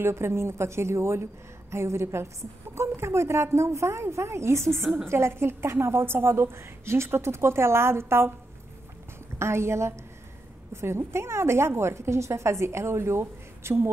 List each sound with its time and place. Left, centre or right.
0.0 s a woman's voice: right
9.4 s a woman's voice: right